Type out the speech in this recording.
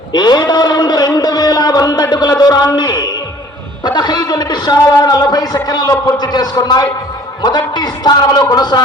ఏడో రౌండ్ 2100 అడుగుల దూరాన్ని 15 నిమిషాల 40 సెకండ్లలో పూర్తి చేసుకున్నాయి. మొదటి స్థానంలో.